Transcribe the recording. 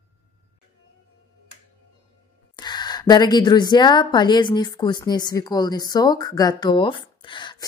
Дорогие друзья, полезный вкусный свекольный сок готов.